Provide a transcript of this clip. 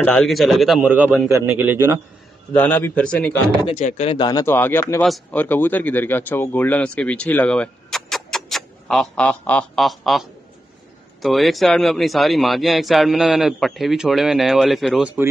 डाल के चला गया था मुर्गा बंद करने के लिए जो ना, तो दाना भी फिर से निकाल लेते हैं, चेक करें दाना तो आ गया अपने पास। और कबूतर किधर गया? अच्छा वो गोल्डन उसके पीछे ही लगा हुआ है। आ आ आ आ आ। तो एक साइड में अपनी सारी मादियाँ, एक साइड में ना मैंने पट्ठे भी छोड़े हुए नए वाले फिरोजपुरी।